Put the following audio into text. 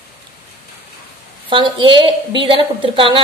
A B தானே கொடுத்துருக்காங்க.